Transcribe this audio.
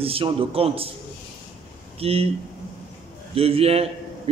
De comptes qui devient.